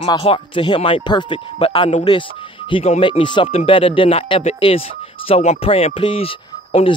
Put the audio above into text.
My heart to him, I ain't perfect, but I know this. He gon' make me something better than I ever is. So I'm praying, please, on this.